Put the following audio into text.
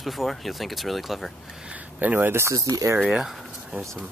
Before, you'll think it's really clever. But anyway, this is the area. There's some